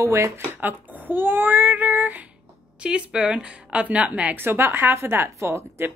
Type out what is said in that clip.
With a quarter teaspoon of nutmeg, so about half of that full. Dip.